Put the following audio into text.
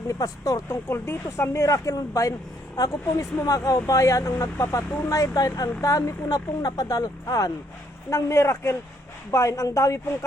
Ni Pastor tungkol dito sa Miracle Vine. Ako po mismo, mga kababayan, ang nagpapatunay dahil ang dami ko na pong napadalhan ng Miracle Vine. Ang dami pong